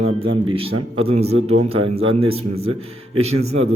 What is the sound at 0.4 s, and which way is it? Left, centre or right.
Speech, right.